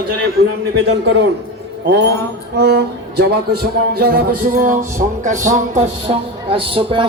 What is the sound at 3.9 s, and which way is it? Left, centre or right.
Music, right.